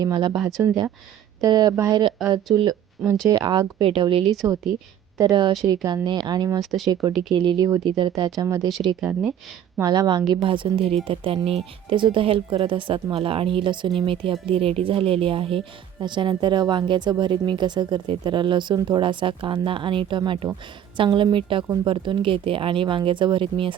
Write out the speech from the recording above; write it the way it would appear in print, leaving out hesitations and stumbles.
मला भाजून द्या. तर बाहेर चूल म्हणजे आग पेटवलेलीच होती. तर श्रीकांतने आणि मस्त शेकोटी केलेली होती. तर त्याच्यामध्ये श्रीकांतने मला वांगी भाजून दिली. तर त्यांनी ते सुद्धा हेल्प करत असतात मला. आणि ही लसूणी मेथी आपली रेडी झालेली आहे. त्याच्यानंतर वांग्याचं भरीत मी कसं करते, तर लसूण, थोडासा कांदा आणि टोमॅटो चांगलं मीठ टाकून परतून घेते आणि वांग्याचं भरीत मी असं.